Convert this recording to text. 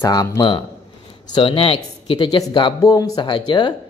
Sama. So next, kita just gabung sahaja.